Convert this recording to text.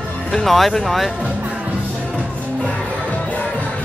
พึ่งน้อยพึ่งน้อย